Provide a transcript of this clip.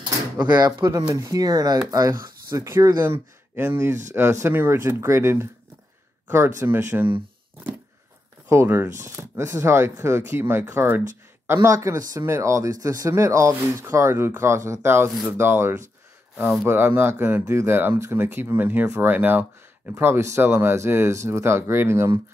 Okay, I put them in here and I secure them in these semi-rigid graded card submission holders. This is how I keep my cards. I'm not going to submit all these. To submit all these cards would cost thousands of dollars, but I'm not going to do that. I'm just going to keep them in here for right now and probably sell them as is without grading them.